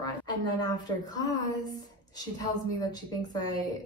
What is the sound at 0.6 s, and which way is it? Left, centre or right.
A woman's voice, centre.